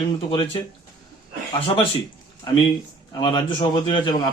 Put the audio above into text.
করেছে। পাশাপাশি আমি আমার রাজ্য সভাপতির কাছে এবং।